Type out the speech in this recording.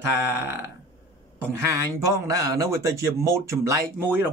ថាបង្ហាញផងណា នៅវាទៅជាម៉ូដចម្លែកមួយ។